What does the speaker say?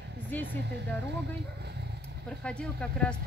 Здесь этой дорогой проходил как раз.